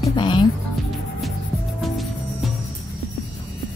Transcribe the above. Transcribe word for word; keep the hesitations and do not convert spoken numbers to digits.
Các bạn.